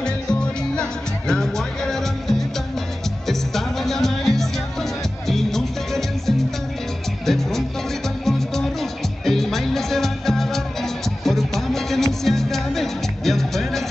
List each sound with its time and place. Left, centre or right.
0.0 s music: centre